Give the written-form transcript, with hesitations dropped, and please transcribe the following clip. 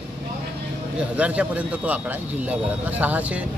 म्हणजे हजारच्यापर्यंत तो आकडा आहे जिल्हाभरातला. 600.